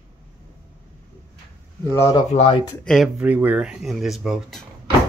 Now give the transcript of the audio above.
A lot of light everywhere in this boat.